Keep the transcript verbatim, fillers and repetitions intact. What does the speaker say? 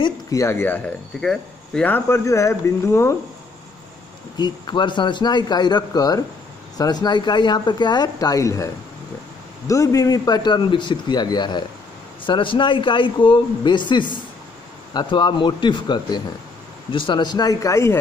किया गया है। ठीक है, तो यहाँ पर जो है बिंदुओं की पर संरचना इकाई रखकर, संरचना इकाई यहाँ पर क्या है, टाइल है। द्विविमी पैटर्न विकसित किया गया है। संरचना इकाई को बेसिस अथवा मोटिफ कहते हैं। जो संरचना इकाई है।